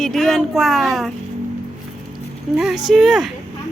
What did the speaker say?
เดือนกว่า น่าเชื่อ